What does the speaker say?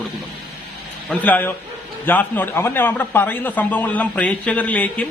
കൊടുക്കുന്നുണ്ട്. മനസ്സിലായോ? ജാസ്മിനോട് അവൻ അവിടെ പറയുന്ന സംഭവങ്ങളെല്ലാം പ്രേക്ഷകരിലേക്കും.